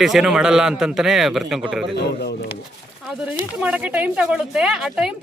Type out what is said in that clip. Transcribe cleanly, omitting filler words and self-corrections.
ಏನು ಮಾಡಲ್ಲ ಅಂತಂತಾನೆ ಬರ್ಕೊಂಡು ಕೊಟ್ಟಿರೋದು ಇದು. ಅದು ರಿಜಿಸ್ಟರ್ ಮಾಡಕ್ಕೆ ಟೈಮ್ ತಗೊಳುತ್ತೆ. ಆ ಟೈಮ್.